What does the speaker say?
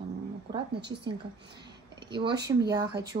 Аккуратно, чистенько. И, в общем, я хочу